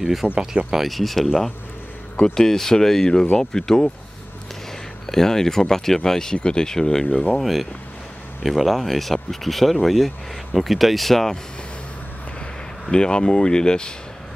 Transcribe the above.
Ils les font partir par ici, celle-là. Côté soleil levant plutôt. Et hein, ils les font partir par ici, côté soleil levant, et voilà, et ça pousse tout seul, vous voyez. Donc ils taillent ça, les rameaux, ils les laissent.